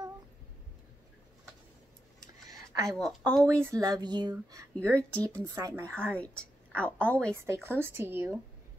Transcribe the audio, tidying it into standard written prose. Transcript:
I will always love you. You're deep inside my heart. I'll always stay close to you.